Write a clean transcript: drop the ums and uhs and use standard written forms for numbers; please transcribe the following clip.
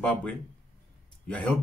Zimbabwe. You are helping.